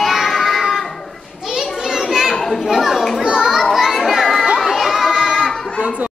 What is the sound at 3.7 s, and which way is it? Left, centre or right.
Children playing, centre.